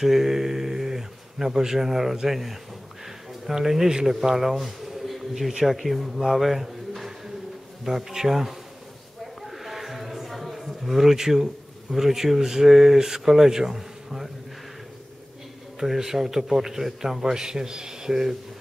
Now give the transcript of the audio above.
Na Boże Narodzenie. No ale nieźle palą. Dzieciaki małe, babcia. Wrócił z koledżu. To jest autoportret tam właśnie z.